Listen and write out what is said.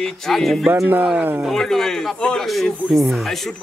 Bana. Always. I shoot.